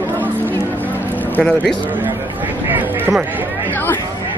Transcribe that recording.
Another piece? Come on. No.